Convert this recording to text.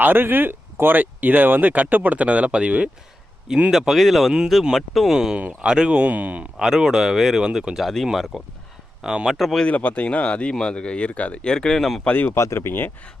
அருகு கோரை இதை வந்து கட்டுப்படுத்தினதில் பதிவு. இந்த பகுதியில் வந்து மட்டும் அருகோட வேர் வந்து கொஞ்சம் அதிகமாக இருக்கும். மற்ற பகுதியில் பார்த்தீங்கன்னா அதிகமாக இருக்காது. ஏற்கனவே நம்ம பதிவு பார்த்துருப்பீங்க.